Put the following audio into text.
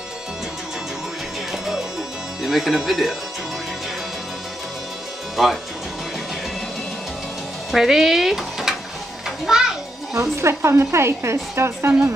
You're making a video? Right. Ready? Right. Don't slip on the papers. Don't stand on